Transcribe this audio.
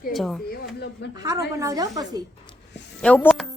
જો. સારો બનાવજો પછી. એવું.